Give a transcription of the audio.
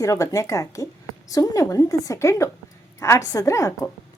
ಇರೋ ಬದನೆಕಾಯಿ ಹಾಕಿ ಸುಮ್ಮನೆ ಒಂದು ಸೆಕೆಂಡು ಆಡಿಸಿದ್ರೆ ಹಾಕು.